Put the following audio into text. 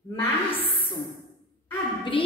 Março, abril.